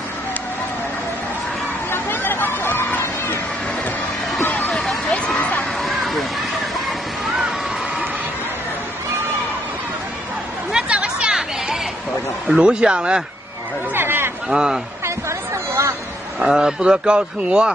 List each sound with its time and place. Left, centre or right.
1.9 s a sound: left
4.5 s vehicle: left
5.4 s a sound: left
5.8 s a sound: centre
10.7 s chatter: centre
12.4 s a man's voice: centre
13.9 s chatter: right
14.5 s a man's voice: centre
15.0 s chatter: right
16.3 s a man's voice: centre